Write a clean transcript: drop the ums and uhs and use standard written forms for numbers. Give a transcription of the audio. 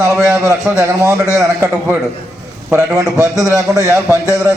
40-50 లక్షలు జగన్మోహన్ రెడ్డి గారు వెనక్కి కట్టుకుపోయాడు. మరి అటువంటి పరిస్థితి లేకుండా ఇవాళ పంచాయతీరాజ్.